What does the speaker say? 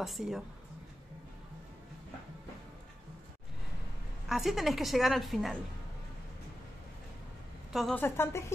Vacío. Así tenés que llegar al final. Estos dos están tejidos.